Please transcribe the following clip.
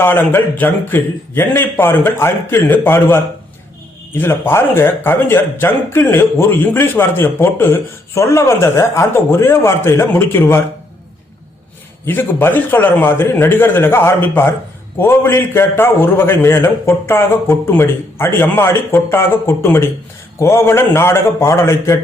தாளங்கள் jungle, என்னை பாருங்கள் அங்கிள்னு பாடுவார். இதுல பாருங்க, கவிஞர் ஜங்கிள்னு ஒரு இங்கிலீஷ் வார்த்தையை போட்டு சொல்ல வந்ததை அந்த ஒரே வார்த்தையில முடிச்சிருவார். இதுக்கு பதில் சொல்ற மாதிரி நடிகர் திலகம் ஆரம்பிப்பார். கோவிலில் கேட்டா ஒரு வகை மேளம் கொட்டாக கொட்டுமடி, அடி அம்மாடி கொட்டாக கொட்டுமடி. கோவலன் நாடக பாடலை கேட்ட.